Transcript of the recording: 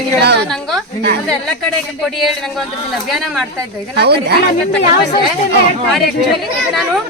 ನಂಗೆ ಅಂದ್ರೆ ಎಲ್ಲ ಕಡೆ ಕೊಡಿ ಹೇಳಿ ನಂಗೆ ಒಂದು ದಿನ ಅಭಿಯಾನ ಮಾಡ್ತಾ ಇದ್ದೆ. ಇದನ್ನ actually ಇದು ನಾನು.